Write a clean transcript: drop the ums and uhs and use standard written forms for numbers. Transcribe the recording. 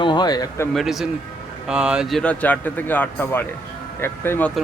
হয় একটা মেডিসিন যেটা 4টে থেকে 8টা বাড়ে, একটাই মাত্র।